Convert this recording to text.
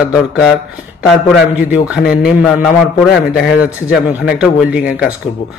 দরকার। তারপরে আমি যদি ওখানে নামার পরে আমি দেখা যাচ্ছে যে আমি ওখানে একটা ওয়েল্ডিংয়ের কাজ করব।